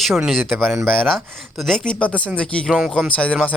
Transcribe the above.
নিয়ে যেতে পারেন ভাইয়েরা। তো দেখতেই পাচ্ছেন যে কী রকম সাইজের মাছের।